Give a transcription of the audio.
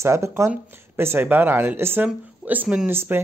سابقا، بس عبارة عن الاسم واسم النسبة.